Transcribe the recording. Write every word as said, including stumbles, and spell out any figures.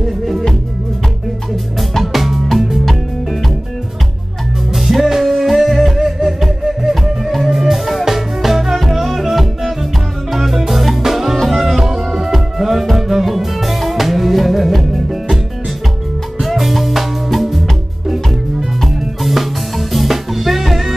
Yeah. No, no, no, no, no, no, no, no, no, no, no, no, no. Yeah, yeah.